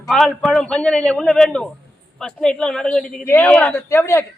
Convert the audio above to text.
பால் பழம் பஞ்சனையில உண்ண வேண்டும். ஃபர்ஸ்ட் நைட்லாம் நடக்க வேண்டியது. கேவலம் அந்த தேவடியாக்கு.